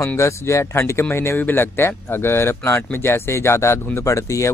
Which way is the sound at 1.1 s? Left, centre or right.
Left.